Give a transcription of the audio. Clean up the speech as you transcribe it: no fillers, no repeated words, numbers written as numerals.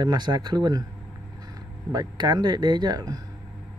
ម៉ាស្សាខ្លួនបាច់កាន់ទេដេក។